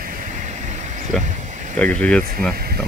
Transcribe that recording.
Все, как живется там.